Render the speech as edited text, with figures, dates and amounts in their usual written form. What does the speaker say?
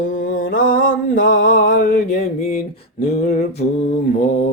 날개 밑 늘 품어.